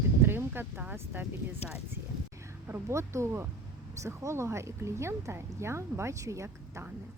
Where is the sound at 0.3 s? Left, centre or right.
Right.